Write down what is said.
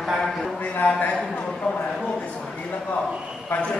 การเวลาแต่ชุมชนเข้ามาร่วมในส่วนนี้แล้วก็มาช่วย